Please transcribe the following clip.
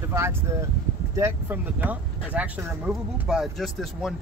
Divides the deck from the dump is actually removable by just this one.